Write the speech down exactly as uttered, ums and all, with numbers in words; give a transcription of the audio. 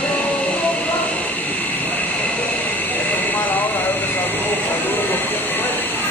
Mala hora, yo te saludo, saludo.